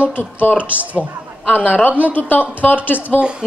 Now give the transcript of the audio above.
Творчество. А народното творчество.